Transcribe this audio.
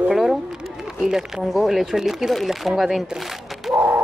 Cloro y las pongo, le echo el líquido y las pongo adentro.